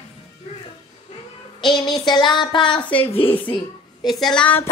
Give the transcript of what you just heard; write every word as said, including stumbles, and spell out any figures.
E mi salam pa si V C. Salam.